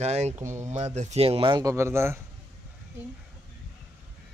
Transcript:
Caen como más de 100 mangos, ¿verdad? Sí.